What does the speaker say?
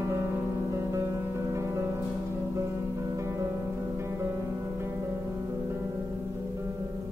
(no speech)